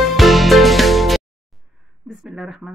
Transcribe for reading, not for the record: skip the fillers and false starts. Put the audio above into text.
بسم الله الرحمن.